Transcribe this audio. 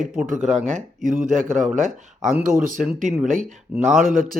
போட்டிருக்கிறாங்க 20 ஏக்கராவில். அங்கே ஒரு சென்ட்டின் விலை 4 லட்சம்.